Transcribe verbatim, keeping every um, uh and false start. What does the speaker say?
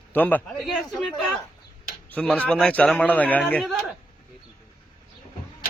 ತೊಂಬ. ಸುಮ್ ಮನ್ಸ್ ಬಂದಂಗ ಚಾಲ ಮಾಡೋದಂಗ ಹಂಗೆ.